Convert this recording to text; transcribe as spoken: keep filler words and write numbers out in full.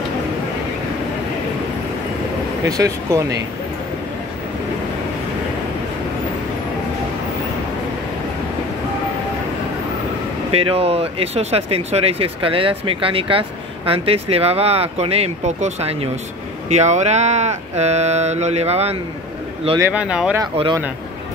Eso es Kone. Pero esos ascensores y escaleras mecánicas antes llevaba a Kone en pocos años y ahora eh, lo llevaban, lo llevan ahora Orona.